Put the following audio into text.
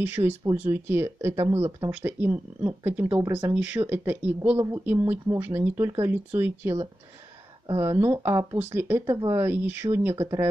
Еще используете это мыло, потому что им, ну, каким-то образом еще это и голову им мыть можно, не только лицо и тело. Ну, а после этого еще некоторое